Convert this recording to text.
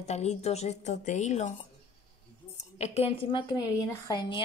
Petalitos estos de hilo. Es que encima que me viene genial.